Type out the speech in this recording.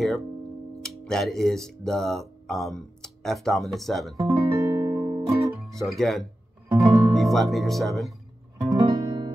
Here, that is the F dominant 7. So again, B flat major 7.